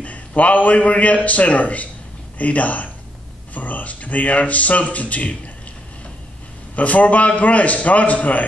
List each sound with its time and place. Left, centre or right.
0.0 s a man's voice: left
6.7 s a man's voice: left